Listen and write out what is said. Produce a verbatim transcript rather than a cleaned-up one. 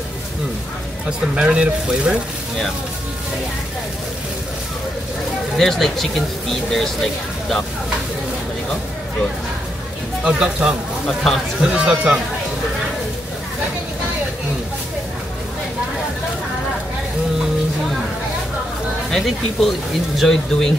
Mm. That's the marinated flavor. Yeah. If there's like chicken feet, there's like duck. What do you call? Throat. Oh, duck tongue. A tongue. This is duck tongue. Mm. Mm. I think people enjoy doing.